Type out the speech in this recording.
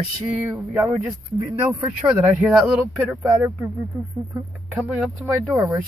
I would just know for sure that I'd hear that little pitter-patter boop, boop, boop, boop, boop, coming up to my door where